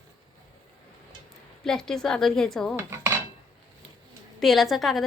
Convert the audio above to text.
प्लॅस्टिकचं कागद घ्यायचं हो, तेलाचा कागद.